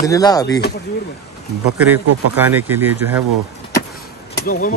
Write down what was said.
अभी बकरे को पकाने के लिए जो है वो।